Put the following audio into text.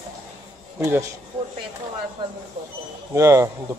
Vies. Voor Petro waarvan moet Ja, de.